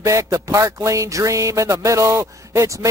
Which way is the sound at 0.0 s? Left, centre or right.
Right.